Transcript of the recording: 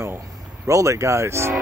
Roll it, guys.